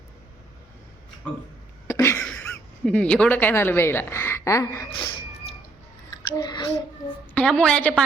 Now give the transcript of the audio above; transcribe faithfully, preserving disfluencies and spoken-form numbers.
एवढं काय झालं बाईला? हा, ह्या मुळ्याचे पान.